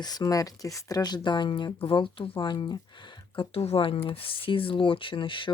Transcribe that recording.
Смерті, страждання, гвалтування, катування, всі злочини, що